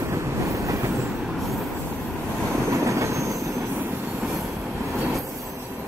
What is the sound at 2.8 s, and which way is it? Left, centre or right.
Train, right.